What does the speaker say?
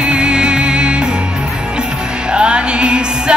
Они.